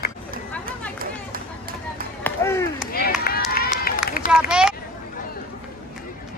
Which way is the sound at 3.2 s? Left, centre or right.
Left.